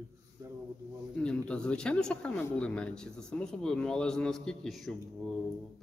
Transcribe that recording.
Храми будували. Ні, ну то звичайно, що храми були менші, це само собою, ну але ж наскільки, щоб.